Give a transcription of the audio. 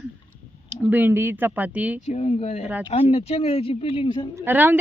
भेंडी, चपाती. चेंगऱ्या. आणि चेंगऱ्याची फिलिंग सांग. राहून.